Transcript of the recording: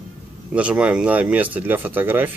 Нажимаем на место для фотографии.